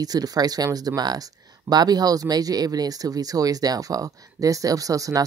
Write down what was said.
To the first family's demise. Bobby holds major evidence to Victoria's downfall. That's the episode.